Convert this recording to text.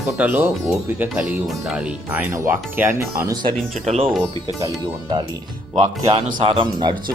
ఓపిక కలిగి ఉండాలి. ఆయన వాక్యాన్ని అనుసరించుటలో ఓపిక కలిగి ఉండాలి. వాక్యానుసారం.